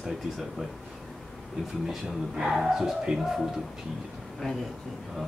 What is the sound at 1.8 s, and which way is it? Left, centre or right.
Speech, centre.